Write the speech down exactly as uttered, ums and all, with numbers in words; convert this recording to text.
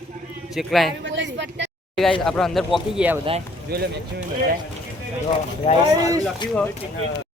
ચેકલાય. Guys, આપણે અંદર પહોંચી ગયા બધા. જોઈ લો, મેક્સિમમ બધા. જો ગાઈસ.